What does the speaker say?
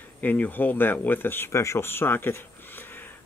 And you hold that with a special socket.